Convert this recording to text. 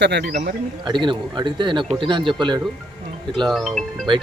అడిగినాము. అడిగితే ఆయన కొట్టినా అని చెప్పలేడు, ఇట్లా బయట.